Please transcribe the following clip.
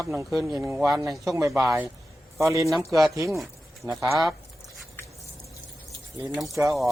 หนึ่งคืนอีกหนึ่งวันในช่วงบ่ายๆก็รินน้ำเกลือทิ้งนะครับ รินน้ำเกลืออ